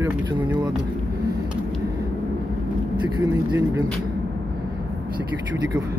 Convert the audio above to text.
Будь оно неладно. Тыквенный день, блин. Всяких чудиков.